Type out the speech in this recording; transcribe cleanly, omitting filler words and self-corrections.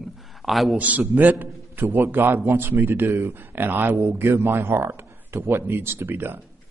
I will submit to what God wants me to do, and I will give my heart to what needs to be done.